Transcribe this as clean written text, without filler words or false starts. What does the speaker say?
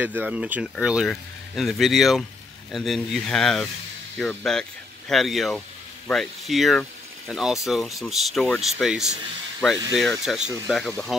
That I mentioned earlier in the video. And then you have your back patio right here, and also some storage space right there attached to the back of the home.